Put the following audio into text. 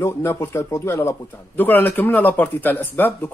N'importe quel produit على la peau تاعنا. دوك رانا كملنا la partie تاع الأسباب. دوك.